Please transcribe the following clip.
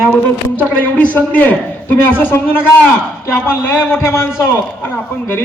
याबद्दल तुमच्याकडे एवढी संधी आहे. तुम्ही असं समजू नका की आपण लय मोठे माणसं आहोत आणि आपण गरीब.